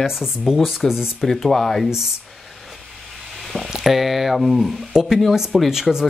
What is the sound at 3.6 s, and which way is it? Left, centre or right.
Speech, centre.